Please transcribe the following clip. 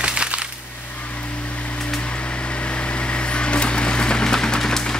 (no speech)